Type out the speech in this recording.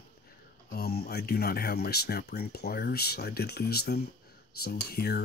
I do not have my snap ring pliers. I did lose them. So here